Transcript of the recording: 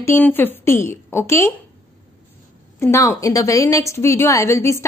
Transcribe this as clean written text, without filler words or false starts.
1950. Okay. Now in the very next video I will be